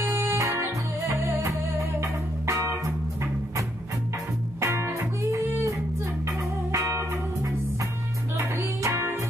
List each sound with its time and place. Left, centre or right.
0.0 s music: right
1.0 s music: right
8.8 s music: right